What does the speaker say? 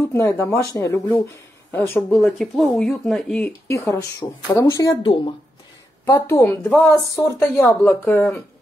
Уютное, домашнее. Люблю, чтобы было тепло, уютно и хорошо. Потому что я дома. Потом два сорта яблок.